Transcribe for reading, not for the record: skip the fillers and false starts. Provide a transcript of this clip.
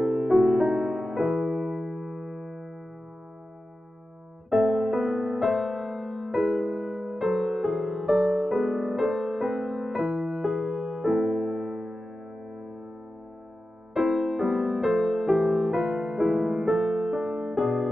(no speech)